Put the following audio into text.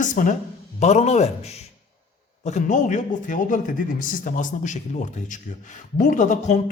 Kısmını barona vermiş. Bakın ne oluyor? Bu feodalite dediğimiz sistem aslında bu şekilde ortaya çıkıyor. Burada da